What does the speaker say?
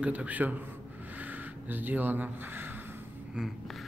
Так все сделано.